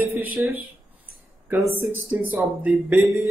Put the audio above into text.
Fishes consisting of the belly.